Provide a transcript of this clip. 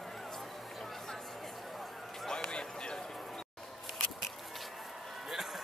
Why are we even here?